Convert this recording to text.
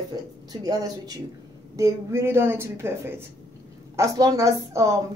To be honest with you, they really don't need to be perfect. As long as